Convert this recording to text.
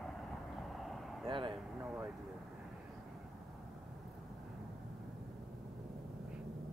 That I have no idea what that is.